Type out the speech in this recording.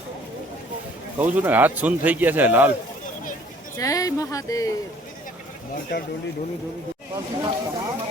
કહું છું ને, હાથ સૂન થઈ ગયા છે લાલ. જય મહાદેવ.